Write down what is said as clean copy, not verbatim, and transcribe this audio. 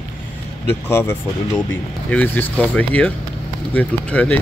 The cover for the low beam. Here is this cover here. We're going to turn it.